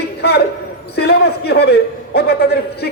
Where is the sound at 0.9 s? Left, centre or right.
Left.